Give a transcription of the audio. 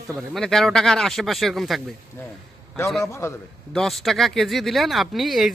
পারে, মানে 13 টাকার আশেপাশে এরকম থাকবে। হ্যাঁ, 13 টাকা পাওয়া যাবে। 10 টাকা কেজি দিলেন আপনি এই।